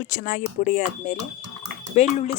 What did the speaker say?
ಚೆನ್ನಾಗಿ ಪುಡಿ ಆದಮೇಲೆ ಬೆಳ್ಳುಳ್ಳಿ.